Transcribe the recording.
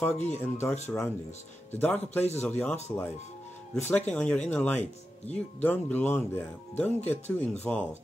Foggy and dark surroundings, the darker places of the afterlife. Reflecting on your inner light, you don't belong there. Don't get too involved.